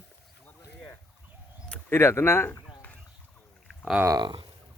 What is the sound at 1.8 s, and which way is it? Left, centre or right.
Speech, left.